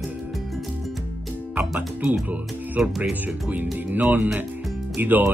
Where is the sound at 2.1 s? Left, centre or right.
Right.